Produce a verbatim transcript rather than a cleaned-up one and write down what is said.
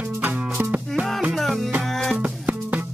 Na na na.